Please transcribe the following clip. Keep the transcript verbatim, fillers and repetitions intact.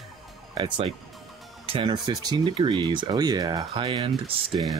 It's like ten or fifteen degrees. Oh yeah, high-end stand.